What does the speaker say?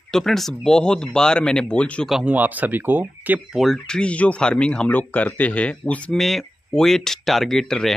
तो फ्रेंड्स, बहुत बार मैंने बोल चुका हूं आप सभी को कि पोल्ट्री जो फार्मिंग हम लोग करते हैं उसमें वेट टारगेट।